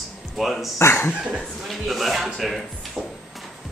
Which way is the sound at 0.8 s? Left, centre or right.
Left.